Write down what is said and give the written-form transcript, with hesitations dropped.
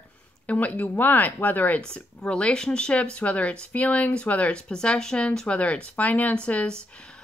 And what you want, whether it's relationships, whether it's feelings, whether it's possessions, whether it's finances,